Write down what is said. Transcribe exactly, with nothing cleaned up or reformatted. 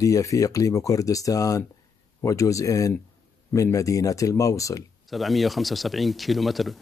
في إقليم كردستان وجزء من مدينة الموصل. سبعمئة وخمسة وسبعين كيلومتر.